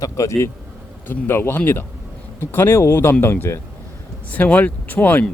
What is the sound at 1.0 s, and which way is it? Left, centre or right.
Speech, left.